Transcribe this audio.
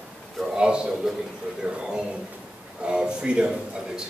They're also looking for their own freedom of expression.